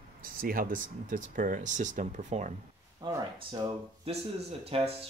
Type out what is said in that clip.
See how this system performs. All right, so this is a test.